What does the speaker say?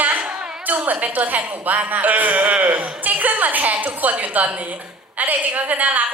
นะจูเหมือนเป็นตัวแทนหมู่บ้านมาก เออเออ ที่ขึ้นมาแทนทุกคนอยู่ตอนนี้แต่จริงๆก็คือน่ารัก